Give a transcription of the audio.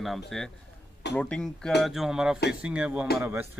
नाम से है। प्लॉटिंग का जो हमारा फेसिंग है वो हमारा वेस्ट।